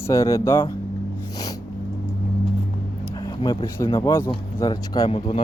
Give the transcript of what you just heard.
Середа. Ми прийшли на базу. Зараз чекаємо 12.